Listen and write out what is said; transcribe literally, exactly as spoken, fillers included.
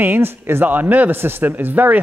Means is that our nervous system is very